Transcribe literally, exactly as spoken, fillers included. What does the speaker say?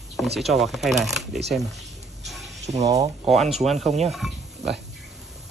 Mình sẽ cho vào cái khay này để xem chúng nó có ăn xuống ăn không nhá. Đây.